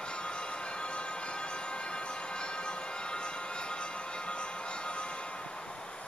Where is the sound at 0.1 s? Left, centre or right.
Left.